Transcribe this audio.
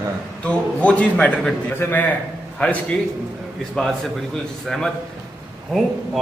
तो वो चीज़ मैटर करती है। वैसे मैं हर्ष की इस बात से बिल्कुल सहमत हूँ।